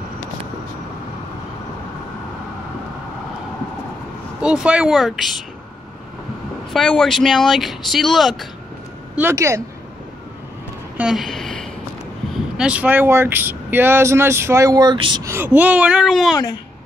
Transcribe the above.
Oh, fireworks. Fireworks, man. Like, see, look. Look at. Huh. Nice fireworks. Yes, nice fireworks. Whoa, another one.